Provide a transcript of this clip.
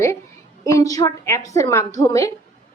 InShot অ্যাপসের মাধ্যমে।